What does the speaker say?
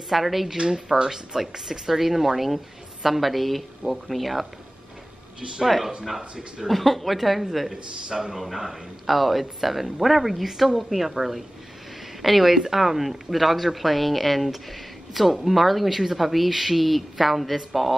Saturday, June 1st. It's like 6:30 in the morning. Somebody woke me up. Just so you know, it's not 6:30. What time is it? It's 7:09. Oh, it's 7. Whatever, you still woke me up early. Anyways, the dogs are playing, and so Marley, when she was a puppy, she found this ball.